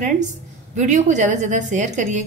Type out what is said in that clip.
Friends, video को ज़्यादा से ज़्यादा शेयर करिए।